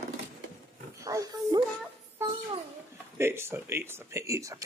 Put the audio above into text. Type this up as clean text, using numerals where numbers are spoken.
I want to go outside. It's a.